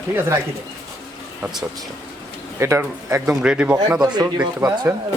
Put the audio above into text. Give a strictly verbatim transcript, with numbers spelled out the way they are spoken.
ঠিক আছে, রাখি দেয়। আচ্ছা আচ্ছা, এটার একদম রেডি বকনা দর্শক দেখতে পাচ্ছেন।